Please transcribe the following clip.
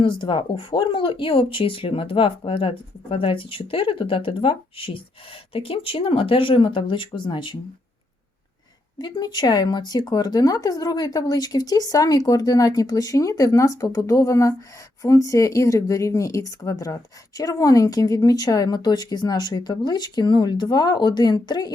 2 у формулу і обчислюємо 2 в квадраті 4 додати 2 – 6. Таким чином одержуємо табличку значень. Відмічаємо ці координати з другої таблички в тій самій координатній площині, де в нас побудована функція y дорівнює x квадрат. Червоненьким відмічаємо точки з нашої таблички 0, 2, 1, 3.